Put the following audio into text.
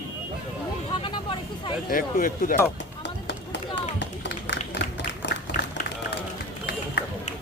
মুখ ঢাকা না পড়ে, একটু সাইড। একটু একটু দেখো। আমাদের দিকে ঘুরে যাও।